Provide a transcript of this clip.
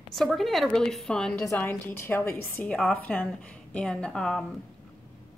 So we're going to add a really fun design detail that you see often in